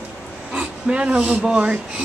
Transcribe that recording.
Man overboard.